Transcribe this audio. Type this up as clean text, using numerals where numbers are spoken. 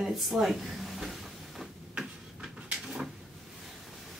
It's like.